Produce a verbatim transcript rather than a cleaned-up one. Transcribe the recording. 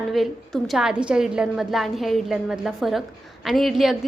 जाणवेल तुमच्या आधीच्या इडल्यांमधला आणि ह्या इडल्यांमधला फरक. आणि इडली अगदी.